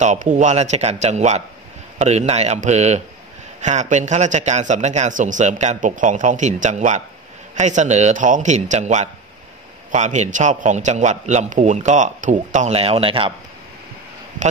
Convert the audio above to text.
ต่อผู้ว่าราชการจังหวัด หรือนายอำเภอ หากเป็นข้าราชการสำนักงานส่งเสริมการปกครองท้องถิ่นจังหวัด ให้เสนอท้องถิ่นจังหวัด ความเห็นชอบของจังหวัดลำพูนก็ถูกต้องแล้วนะครับ